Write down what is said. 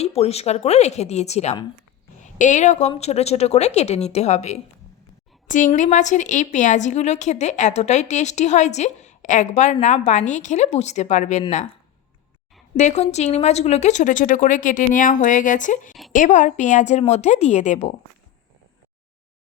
পরিষ্কার করে রেখে দিয়েছিলাম। এই রকম ছোট ছোট করে কেটে নিতে হবে। চিংড়ি মাছের এই পেঁয়াজিগুলো খেতে এতটাই টেস্টি হয় যে একবার না বানিয়ে খেলে বুঝতে পারবেন না। দেখুন, চিংড়ি মাছগুলোকে ছোট ছোট করে কেটে নেওয়া হয়ে গেছে। এবার পেঁয়াজের মধ্যে দিয়ে দেব।